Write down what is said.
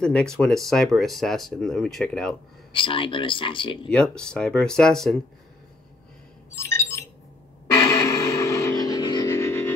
The next one is Cyber Assassin. Let me check it out. Cyber Assassin. Yep, Cyber Assassin.